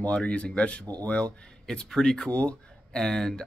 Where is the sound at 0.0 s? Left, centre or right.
Left.